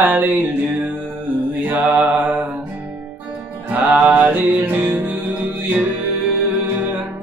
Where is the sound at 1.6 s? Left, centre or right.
Centre.